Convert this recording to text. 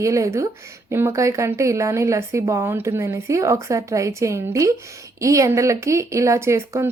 వేయలేదు. నిమ్మకాయ కంటే ఇలానే లస్సీ బాగుంటుంది అనేసి ఒకసారి ట్రై చేయండి. ఈ ఎండలకి ఇలా చేసుకొని.